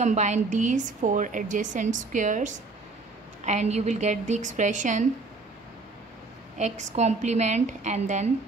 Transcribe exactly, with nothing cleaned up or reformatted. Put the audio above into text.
Combine these four adjacent squares and you will get the expression x complement and then.